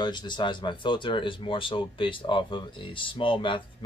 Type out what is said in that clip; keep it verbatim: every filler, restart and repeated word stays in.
Judge the size of my filter is more so based off of a small math.